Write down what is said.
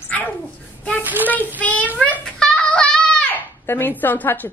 That's my favorite color. That means don't touch it.